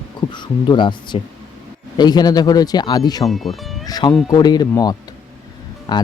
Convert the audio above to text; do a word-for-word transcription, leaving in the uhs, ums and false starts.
খুব সুন্দর আসছে। এইখানে দেখো রয়েছে আদিশঙ্কর, শঙ্করের মত। আর।